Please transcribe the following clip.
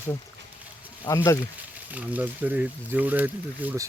अंदाजे? अंदाज तरी जेवढं आहे तिथं तेवढं.